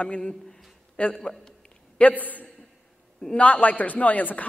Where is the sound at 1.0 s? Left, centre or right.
Left.